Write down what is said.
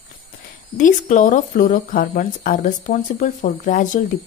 These chlorofluorocarbons are responsible for gradual